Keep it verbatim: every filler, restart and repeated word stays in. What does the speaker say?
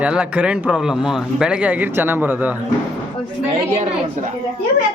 ಎಲ್ಲ current problem. ಬೆಳಗ್ಗೆ ಆಗಿರ್ ಚೆನ್ನಾಗಿ ಬರೋದು.